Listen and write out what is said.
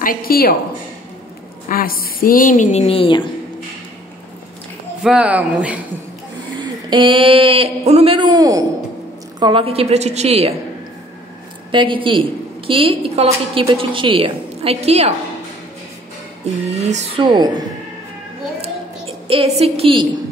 Aqui, ó. Assim, menininha. Vamos. O número 1. Coloca aqui pra titia. Pega aqui. Aqui e coloca aqui pra titia. Aqui, ó. Isso. Esse aqui.